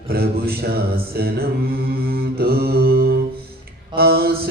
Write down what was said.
ప్రభు శాసనంతో.